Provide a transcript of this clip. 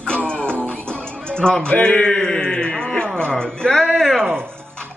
I'm dead. Oh, damn.